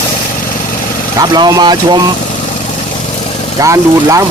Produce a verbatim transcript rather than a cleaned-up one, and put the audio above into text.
ครับเรามาชม การดูดล้าง